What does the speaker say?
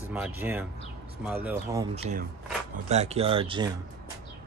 This is my gym. It's my little home gym, my backyard gym.